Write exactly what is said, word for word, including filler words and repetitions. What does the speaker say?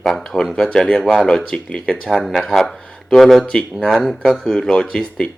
บางคนก็จะเรียกว่า Logic Regression นะครับ ตัว Logic นั้นก็คือ Logistic.